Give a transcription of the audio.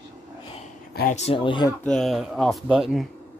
I accidentally hit the off button.